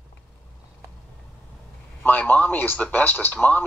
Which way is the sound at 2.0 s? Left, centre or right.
Left.